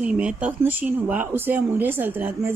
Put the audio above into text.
में तख्त नशीन हुआ, उसे उमूर सल्तनत में।